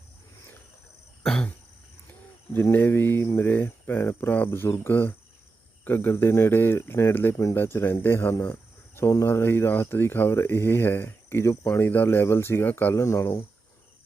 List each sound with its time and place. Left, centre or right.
1.2 s cough: centre
2.5 s speech: left
12.9 s speech: left